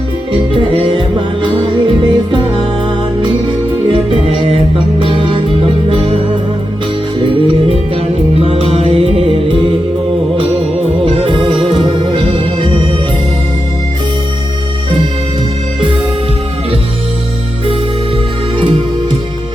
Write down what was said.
เห็นแต่มาลัยในศาลเหลือแต่ตำนานตำนาน ลือกันมาลัยลีโอ